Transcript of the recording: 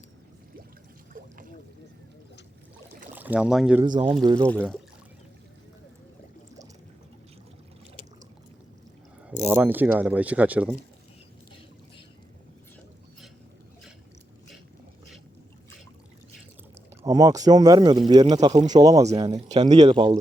Yandan girdiği zaman böyle oluyor. Varan 2 galiba. 2 kaçırdım. Ama aksiyon vermiyordum. Bir yerine takılmış olamaz yani. Kendi gelip aldı.